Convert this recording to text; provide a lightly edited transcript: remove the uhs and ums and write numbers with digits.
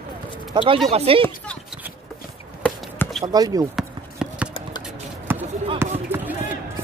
Tagal nyo kasi. Tagal nyo.